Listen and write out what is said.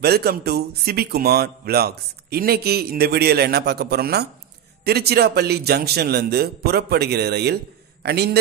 Welcome to Sibikumar vlogs. இன்னைக்கு இந்த வீடியோவில் என்ன பார்க்க போறோம்னா, திருச்சிராப்பள்ளி ஜங்ஷன்லேருந்து புறப்படுகிற ரயில் அண்ட் இந்த